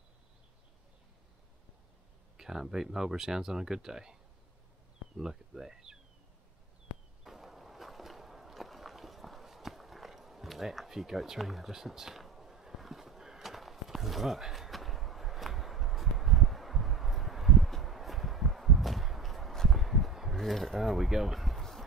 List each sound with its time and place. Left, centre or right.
2.3 s speech: centre
7.2 s walk: centre
10.9 s speech: centre
11.7 s speech: centre
12.2 s a sound: centre
20.3 s speech: centre
21.5 s a sound: centre